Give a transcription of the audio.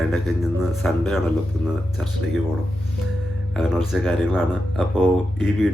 അതിന്റെ ഇന്ന് സൺഡേ ആണല്ലോ, അപ്പോൾ ഇന്ന് ചർച്ചിലേക്ക് പോകണം. അങ്ങനെ കുറച്ച് കാര്യങ്ങളാണ്. അപ്പോൾ ഈ വീഡിയോ.